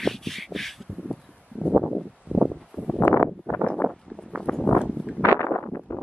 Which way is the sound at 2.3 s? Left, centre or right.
Right.